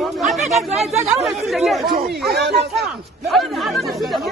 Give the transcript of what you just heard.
Abeg, I don't dey shoot again. I don't like am. I don't dey shoot again.